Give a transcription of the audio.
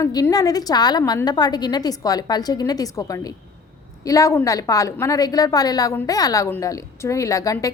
గిన్నె అనేది చాలా మందపాటి గిన్నె తీసుకోవాలి, పల్చ గిన్నె తీసుకోకండి. ఇలాగ ఉండాలి పాలు, మన రెగ్యులర్ పాలు ఎలాగుంటే అలాగ ఉండాలి. చూడండి, ఇలా గంట.